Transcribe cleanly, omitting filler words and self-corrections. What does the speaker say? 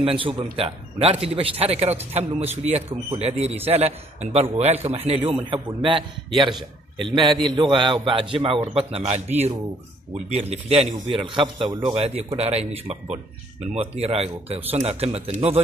المنسوب نتاعو، ونهار اللي باش تحرك راهو تتحملوا مسؤولياتكم الكل. هذه رسالة نبلغوها لكم. إحنا اليوم نحبوا الماء يرجع. الماء هذه اللغة وبعد جمعه وربطنا مع البير والبير الفلاني وبير الخبطه، واللغة هذه كلها راهي مش مقبولة من المواطنين. راهي وصلنا قمة النضج.